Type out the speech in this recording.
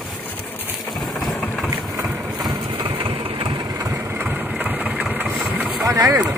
पाणी आहे का?